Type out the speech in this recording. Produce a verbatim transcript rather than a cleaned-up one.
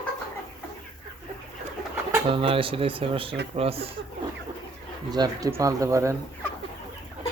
নারী সেলাই সেবাস্টার ক্রস জাতটি পালতে পারেন।